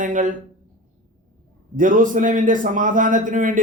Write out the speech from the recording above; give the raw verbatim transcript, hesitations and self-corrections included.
ജെറൂസലേമിന്റെ സമാധാനത്തിനു വേണ്ടി.